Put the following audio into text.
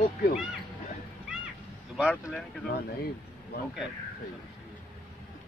Okay हो। दोबारा तो लेने की जरूरत नहीं। ओके। सही।